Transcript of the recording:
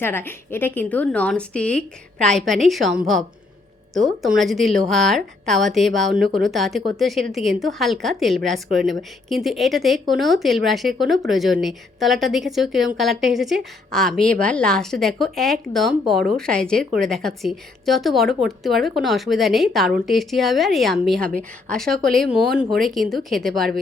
ছাড়া এটা কিন্তু ননস্টিক ফ্রাই প্যানেই সম্ভব। তো তোমরা যদি লোহার তাওয়াতে বা অন্য কোনো তাওয়াতে করতে সেটাতে কিন্তু হালকা তেল ব্রাশ করে নেবে, কিন্তু এটাতে কোনো তেল ব্রাশের কোনো প্রয়োজন নেই। তলাটা দেখেছো কীরকম কালারটা এসেছে? আমি এবার লাস্টে দেখো একদম বড় সাইজের করে দেখাচ্ছি। যত বড় করতে পারবে কোনো অসুবিধা নেই, দারুণ টেস্টি হবে আর ইয়াম্মি হবে, আর সকলেই মন ভরে কিন্তু খেতে পারবে।